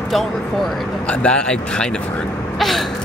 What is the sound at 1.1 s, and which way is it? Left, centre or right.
Speech, centre.